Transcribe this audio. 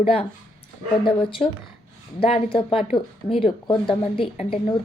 కూడా పొందవచ్చు. దానితో పాటు మీరు కొంతమంది అంటే.